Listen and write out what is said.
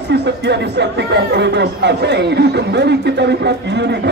Setia disaksikan oleh Bos Aseng. Kembali kita lihat Yuni.